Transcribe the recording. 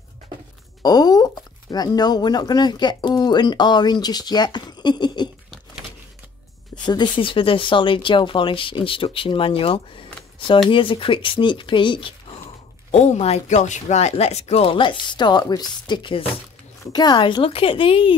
Oh, right, no, we're not going to get ooh and ah in just yet. So this is for the solid gel polish instruction manual. So here's a quick sneak peek. Oh my gosh, right, let's go. Let's start with stickers. Guys, look at these.